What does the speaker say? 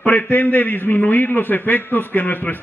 Pretende disminuir los efectos que nuestro